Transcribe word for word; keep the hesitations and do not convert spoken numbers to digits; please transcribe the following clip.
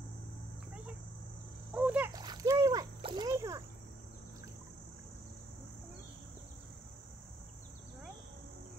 Right here. Oh, there, there he went. There he went. Right.